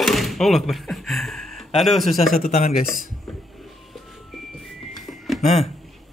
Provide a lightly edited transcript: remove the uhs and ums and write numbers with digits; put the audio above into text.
Allah Akbar. Aduh, susah satu tangan guys. Nah.